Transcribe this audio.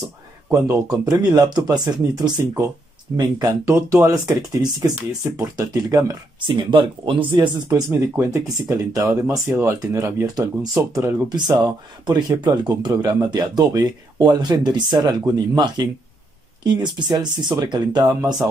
Cuando compré mi laptop Acer Nitro 5, me encantó todas las características de este portátil gamer. Sin embargo, unos días después me di cuenta que se calentaba demasiado al tener abierto algún software algo pesado, por ejemplo algún programa de Adobe o al renderizar alguna imagen, y en especial si sobrecalentaba más a